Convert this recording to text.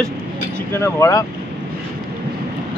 চিকেনে ভরা।